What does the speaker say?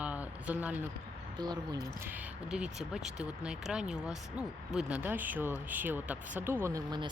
Зональну пеларгонію. От дивіться, бачите, от на екрані у вас, ну, видно, да, що ще отак в саду вони в мене.